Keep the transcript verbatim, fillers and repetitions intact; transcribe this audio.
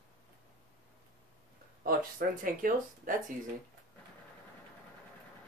Oh, just earn ten kills? That's easy.